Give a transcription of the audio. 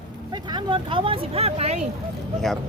ไปถามรถเขาว่า15ไป นี่ครับ